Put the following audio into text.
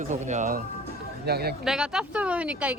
그래서 그냥 내가 짭새 보이니까 이게.